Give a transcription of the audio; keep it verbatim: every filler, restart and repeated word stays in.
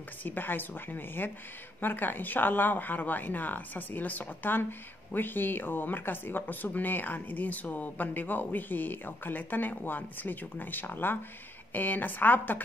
Kasii baxay subaxnimo ahayd. Marka insha Allah waxaan rabaa inaa saas iila socotaan, wixii oo markaas iga cusubne aan idiin soo bandhigo, wixii oo kaleetane waan isla joognaa insha Allah asxaabta.